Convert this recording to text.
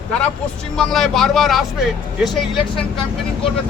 তারা পশ্চিমবাংলায় বারবার আসবে, এসে ইলেকশন ক্যাম্পেনিং করবে।